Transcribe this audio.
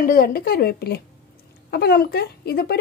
രണ്ട് തണ്ട് കരുവേപ്പില. അപ്പോൾ നമുക്ക് ഇതിപ്പോൾ ഒരു